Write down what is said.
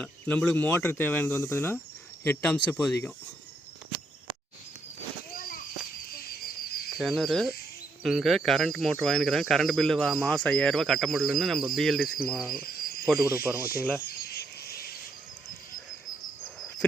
நம்மளுக்கு மோட்டர் தேவையானது வந்து பார்த்திங்கன்னா 8 ஆம்ஸே போதிக்கும். கிணறு இங்கே கரண்ட் மோட்ரு வாங்கிக்கிறேன். கரண்ட் பில்லு மாதம் 5000 ரூபா கட்ட முடியலன்னு நம்ம பிஎல்டிசி போட்டு கொடுக்க போகிறோம். ஓகேங்களா?